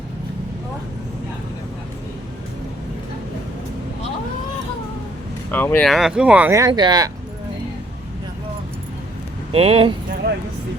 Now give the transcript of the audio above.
เอาไปหยังอะคือห่วงแห้งแต่ อยากลอง อืม อยากลองอีกสิ